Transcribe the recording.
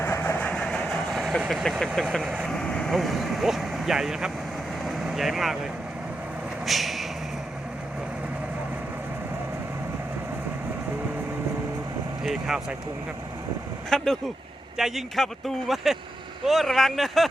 ตึงตึงตึงตึงตึงตึงโอ้โหใหญ่นะครับ ใหญ่มากเลย เทข้าวใส่ถุงครับ ดูจะยิงเข้าประตูไหมโอ้ระวังนะ